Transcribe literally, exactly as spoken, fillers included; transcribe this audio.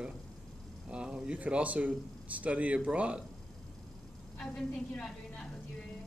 Uh, you could also study abroad. I've been thinking about doing that with U A A.